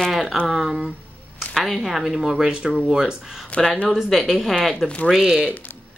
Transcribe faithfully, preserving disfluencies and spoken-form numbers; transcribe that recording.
Had, um, I didn't have any more register rewards, but I noticed that they had the bread.